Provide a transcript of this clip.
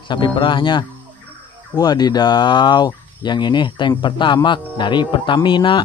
Sapi perahnya. Wadidaw, yang ini tank Pertamax dari Pertamina.